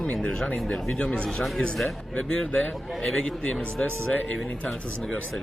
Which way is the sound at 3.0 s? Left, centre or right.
Centre.